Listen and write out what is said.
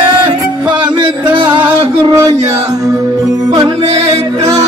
Πάνε τα χρόνια, πάνε τα.